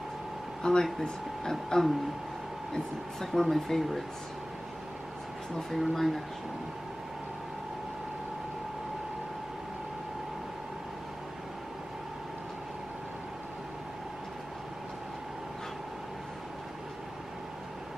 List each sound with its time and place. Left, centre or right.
0.6 s speech: centre
3.3 s speech: centre
5.6 s speech: centre